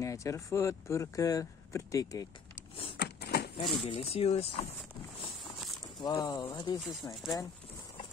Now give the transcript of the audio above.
Nature Food Burger Birthday Cake. Very delicious. Wow, what is this, my friend?